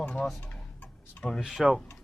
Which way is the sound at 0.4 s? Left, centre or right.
Centre.